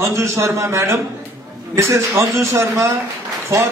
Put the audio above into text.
Anju Sharma madam, Mrs. Anju Sharma for.